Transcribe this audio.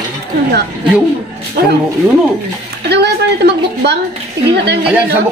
Wala. Yung, yun o. Ano nga pa nito magbukbang? Sige sa tayong ganyan, Ayan, sa no?